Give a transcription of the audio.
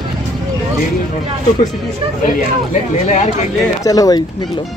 ले ले यार केक ले। चलो भाई निकलो।